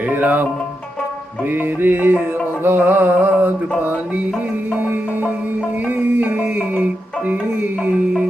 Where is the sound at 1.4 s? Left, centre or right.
Right.